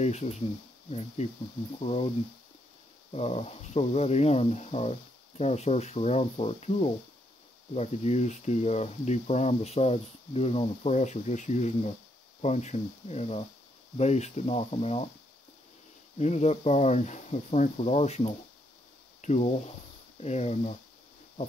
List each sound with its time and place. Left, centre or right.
0.0 s speech: left
16.2 s speech: left